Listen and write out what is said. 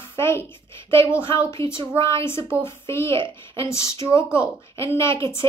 Faith. They will help you to rise above fear and struggle and negativity.